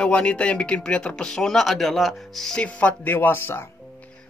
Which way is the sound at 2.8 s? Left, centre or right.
Left.